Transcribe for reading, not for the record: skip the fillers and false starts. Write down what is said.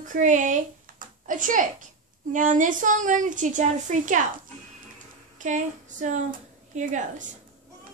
Create a trick. Now in this one I'm going to teach you how to freak out. Okay, so here goes.